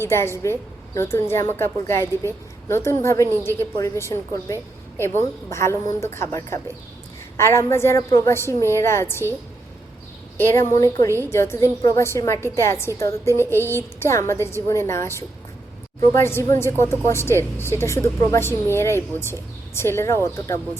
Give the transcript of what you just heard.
ঈদ আসবে, নতুন জামা কাপড় গায়ে দিবে, নতুনভাবে নিজেকে পরিবেশন করবে এবং ভালো মন্দ খাবার খাবে। আর আমরা যারা প্রবাসী মেয়েরা আছি, এরা মনে করি যতদিন প্রবাসীর মাটিতে আছি ততদিন এই ঈদটা আমাদের জীবনে না আসুক। প্রবাস জীবন যে কত কষ্টের সেটা শুধু প্রবাসী মেয়েরাই বোঝে, ছেলেরা অতটা বোঝে।